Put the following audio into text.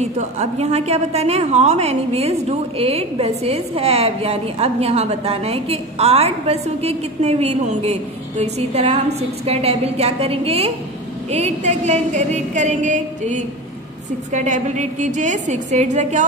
तो अब यहाँ क्या बताना है, how many wheels do 8 buses have, यानी अब यहाँ बताना है कि 8 बसों के कितने व्हील होंगे। तो इसी तरह हम 6 का टेबल क्या करेंगे, 8 तक रीड करेंगे। जी 6 का टेबल रीड कीजिए, 6 8 क्या।